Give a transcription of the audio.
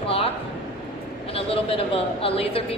Block and a little bit of a laser beam.